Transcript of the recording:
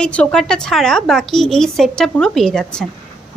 এই চোকারটা ছাড়া বাকি এই সেটটা পুরো পেয়ে যাচ্ছেন।